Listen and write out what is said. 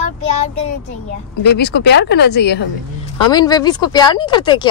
प्यार करना चाहिए। बेबीज को प्यार करना चाहिए हमें। हम इन बेबीज को प्यार नहीं करते क्या?